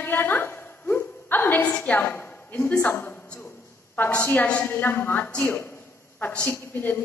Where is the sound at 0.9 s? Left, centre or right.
Left.